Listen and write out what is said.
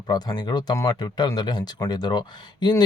ಪ್ರಧಾನಿಗಳು ತಮ್ಮ ಟ್ವಿಟ್ಟರ್ನಲ್ಲಿ ಹಂಚಿಕೊಂಡಿದ್ದರು. ಇನ್ನು.